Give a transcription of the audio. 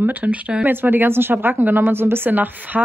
Mit hinstellen. Ich habe jetzt mal die ganzen Schabracken genommen und so ein bisschen nach Farbe.